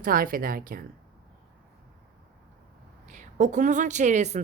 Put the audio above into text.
Tarif ederken. Okumuzun çevresini.